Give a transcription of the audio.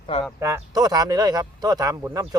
ครับ ก็โทรถามได้เลยครับโทรถามบุญนำโช